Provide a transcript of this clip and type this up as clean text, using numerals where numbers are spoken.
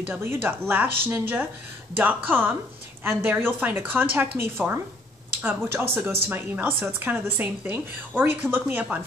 www.lashninja.com, and there you'll find a contact me form, which also goes to my email, so it's kind of the same thing. Or you can look me up on